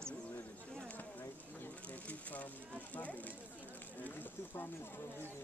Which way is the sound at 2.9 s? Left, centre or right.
Left.